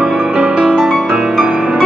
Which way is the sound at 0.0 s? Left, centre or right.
Centre.